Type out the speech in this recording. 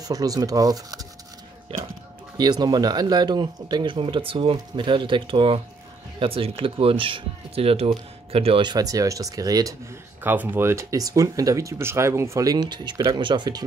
Verschluss mit drauf. Ja, hier ist nochmal eine Anleitung, denke ich mal, mit dazu. Metalldetektor. Herzlichen Glückwunsch. Könnt ihr euch, falls ihr euch das Gerät kaufen wollt, ist unten in der Videobeschreibung verlinkt. Ich bedanke mich auch für die